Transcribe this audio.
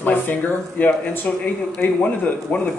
My finger. Yeah, and so Aiden, one of the